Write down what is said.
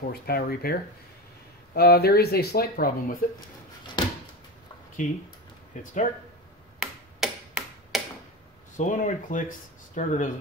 Horsepower repair. There is a slight problem with it. Key, hit start. Solenoid clicks, starter doesn't.